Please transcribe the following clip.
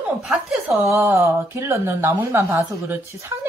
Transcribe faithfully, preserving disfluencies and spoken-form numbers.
밭에서 길렀는 나물만 봐서 그렇지 산에.